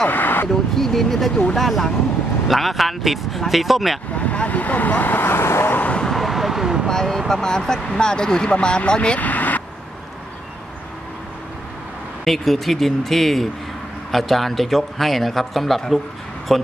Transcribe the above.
ไปดูที่ดินนี่จะอยู่ด้านหลัง หลังอาคารสีส้มเนี่ย หลังอาคารสีส้มเนาะไปตามคลองจะอยู่ไปประมาณสักน่าจะอยู่ที่ประมาณ100 เมตร นี่คือที่ดินที่ อาจารย์จะยกให้นะครับสำหรับลูกคน